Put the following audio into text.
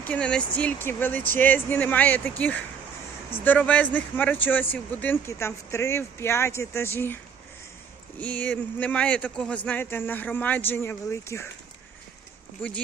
Не настільки величезні, немає таких здоровезних хмарочосів, будинки там в 3, в 5 етажі. І немає такого, знаєте, нагромадження великих будівель.